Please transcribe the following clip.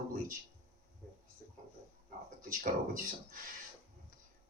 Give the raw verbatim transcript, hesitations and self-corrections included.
Обличчя. Секунду. А, петличка робить все.